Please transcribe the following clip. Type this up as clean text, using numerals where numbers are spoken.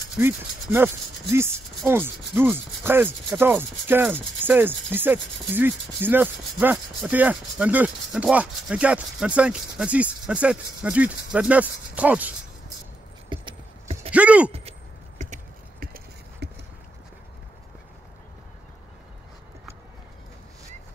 8, 9, 10, 11, 12, 13, 14, 15, 16, 17, 18, 19, 20, 21, 22, 23, 24, 25, 26, 27, 28, 29, 30. Genou.